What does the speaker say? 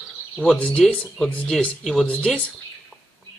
Вот здесь, вот здесь и вот здесь.